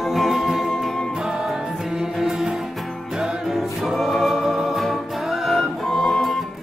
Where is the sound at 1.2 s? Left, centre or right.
Centre.